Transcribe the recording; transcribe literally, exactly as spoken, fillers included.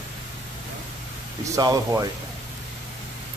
Be solid white.